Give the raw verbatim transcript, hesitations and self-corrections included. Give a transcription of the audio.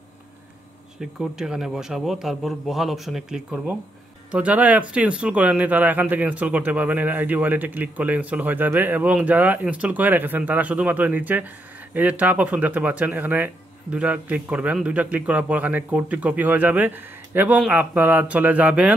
সেই কোডটি এখানে বসাবো, তারপর বহাল অপশনে ক্লিক করব। তো যারা অ্যাপসটি ইনস্টল করেননি তারা এখান থেকে ইনস্টল করতে পারবেন। আইডি ওয়ালেটে ক্লিক করলে ইনস্টল হয়ে যাবে। এবং যারা ইনস্টল করে রেখেছেন তারা শুধুমাত্র নিচে এই যে ট্যাপ অপশন দেখতে পাচ্ছেন, এখানে দুইটা ক্লিক করবেন। দুইটা ক্লিক করার পর এখানে কোডটি কপি হয়ে যাবে এবং আপনারা চলে যাবেন।